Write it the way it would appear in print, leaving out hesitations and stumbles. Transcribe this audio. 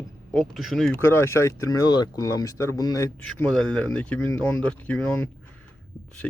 Ok tuşunu yukarı aşağı ittirmeli olarak kullanmışlar. Bunun en düşük modellerinde 2014-2018.